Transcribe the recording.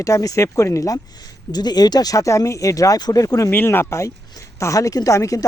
এটা আমি সেভ করে নিলাম। যদি এইটার সাথে আমি এই ড্রাই ফ্রুটের কোনো মিল না পাই, তাহলে কিন্তু আমি কিন্তু